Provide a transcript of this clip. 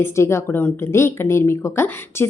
టేస్టీగా కూడా ఉంటుంది. ఇక్కడ నేను మీకు ఒక చిన్న